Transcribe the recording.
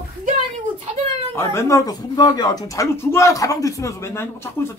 그게 아니고 찾아달라는 게 아니, 맨날 이렇게 손가락이야. 좀 잘도 들고 와요. 가방도 있으면서 맨날 핸드폰 찾고 있어.